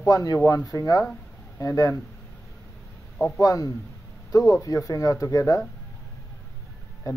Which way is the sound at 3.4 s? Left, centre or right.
Left.